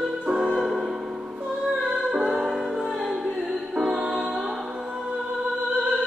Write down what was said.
For a while and goodbye.